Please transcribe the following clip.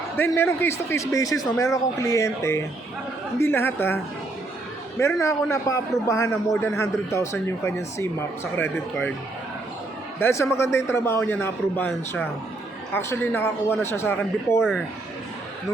Then meron case-to-case basis, no? Meron akong kliyente, hindi lahat ah. Meron na ako napa-aprobahan na more than 100,000 yung kanyang CMAP sa credit card. Dahil sa maganda yung trabaho niya, na-aprobahan siya. Actually, nakakuha na siya sa akin before.